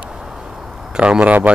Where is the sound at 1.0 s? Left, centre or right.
Right.